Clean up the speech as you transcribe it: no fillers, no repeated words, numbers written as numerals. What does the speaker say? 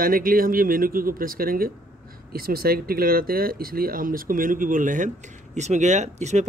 आने के लिए हम ये मेनू की को प्रेस करेंगे। इसमें सही टिक लगाते हैं, इसलिए हम इसको मेनू की बोल रहे हैं। इसमें गया, इसमें।